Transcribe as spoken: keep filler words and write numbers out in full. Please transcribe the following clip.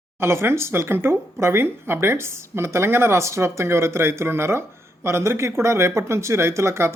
Hello friends, welcome to Praveen Updates. మన తెలంగాణ రాష్ట్ర వ్యాప్తంగా ఎవరైతే రైతులు ఉన్నారో వారందరికీ కూడా రేపటి నుంచి రైతుల ఖాతా.